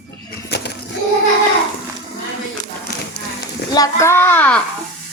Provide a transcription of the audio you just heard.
แล้วก็